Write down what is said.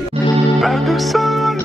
Pas de soleil.